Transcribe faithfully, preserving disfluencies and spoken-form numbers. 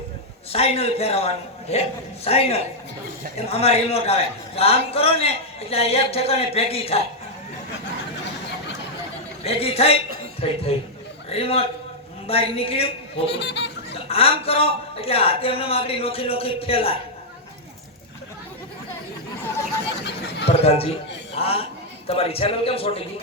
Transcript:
સાઇનલ ફેરવવાનું. હે? સાઇનલ એમ અમારે રિમોટ આવે તો આમ કરો ને એટલે આ એક ઠેકાણે ભેગી થાય. ભેગી થઈ. થઈ થઈ. રિમોટ બહાર નીકળ્યું. તો આમ કરો એટલે હાથે એમને આગળ નોખી નોખી ફેલાય. પ્રધાનજી. હા. તમારી ચેનલ કેમ સોટી ગઈ?